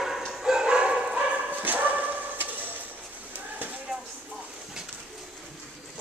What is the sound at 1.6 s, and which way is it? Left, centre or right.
Dog, right.